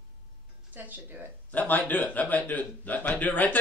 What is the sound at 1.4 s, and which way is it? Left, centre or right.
A man's voice, left.